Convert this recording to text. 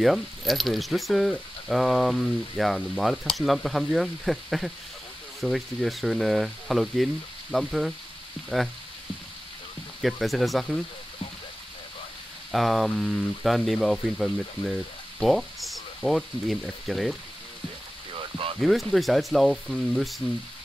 Erstmal den Schlüssel. Ja, normale Taschenlampe haben wir. So richtige schöne Halogenlampe. Gibt bessere Sachen. Dann nehmen wir auf jeden Fall mit eine Box und ein EMF-Gerät. Wir müssen durch Salz laufen, müssen.